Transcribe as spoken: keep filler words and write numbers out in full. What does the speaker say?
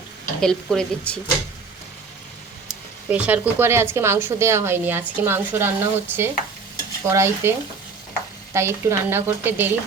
Help করে দিচ্ছি। Pressure কুকারে আজকে মাংস দেওয়া হয়নি, আজকে মাংস রান্না হচ্ছে কড়াইতে, তাই একটু রান্না করতে দেরি।